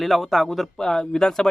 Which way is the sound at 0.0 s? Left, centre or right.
Centre.